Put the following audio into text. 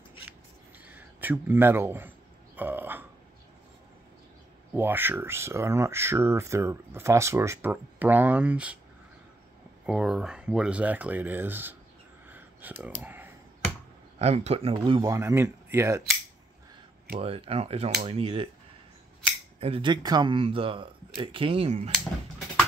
Two metal washers. So I'm not sure if they're the phosphorus bronze or what exactly it is. So I haven't put no lube on it, I mean, yet, but I don't really need it. And it did come, it came.